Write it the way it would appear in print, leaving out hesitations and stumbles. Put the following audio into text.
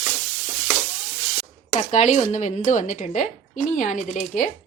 തക്കാളി ഒന്ന് വെന്ത് വന്നിട്ടുണ്ട്. ഇനി ഞാനിതിലേക്ക്